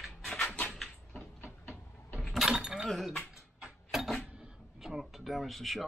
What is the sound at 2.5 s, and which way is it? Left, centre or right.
Clink, centre.